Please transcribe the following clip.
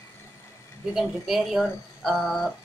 You can repair your